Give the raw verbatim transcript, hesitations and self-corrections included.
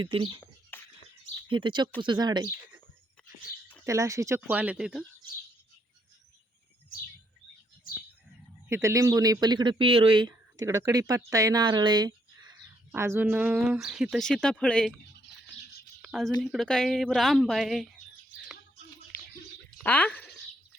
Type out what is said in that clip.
तिने. इथं चक्कूचं झाड आहे, त्याला असे चक्कू आले इथं. इथं लिंबू नाही, पलीकडं पेरू आहे, तिकडं कढीपत्ता आहे, नारळ आहे, अजून अं, इथं सीताफळ आहे, अजून इकडं काय आहे बरं, आंबा आहे. आ.